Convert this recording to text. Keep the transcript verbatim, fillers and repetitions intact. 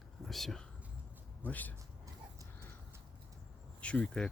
Ось. Бачите? Чуйка.